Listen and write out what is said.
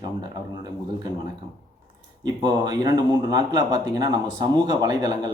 Counter அவர்களுடைய முதல் கண் வணக்கம். இப்போது 2-3 நாட்களாக பார்த்தீங்கன்னா நம்ம சமூக வலைதளங்கள்.